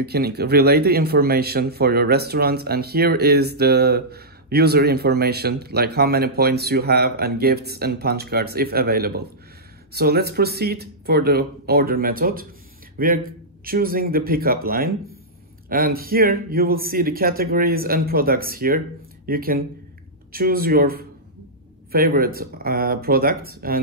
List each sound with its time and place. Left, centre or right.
0.0 s speech: right